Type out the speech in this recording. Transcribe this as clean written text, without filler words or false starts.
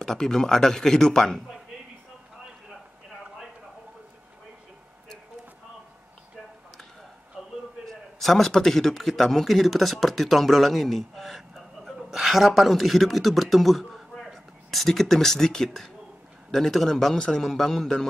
Tapi belum ada kehidupan. Sama seperti hidup kita, mungkin hidup kita seperti tulang belulang ini. Harapan untuk hidup itu bertumbuh sedikit demi sedikit. Dan itu akan membangun, saling membangun dan